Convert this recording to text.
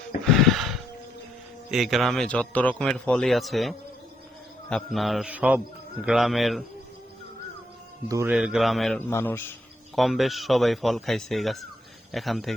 এই গ্রামে যত রকমের ফলই আছে আপনার সব গ্রামের দূরের গ্রামের মানুষ কম বেশ সবাই ফল খাইছে এই গাছ এখান থেকে।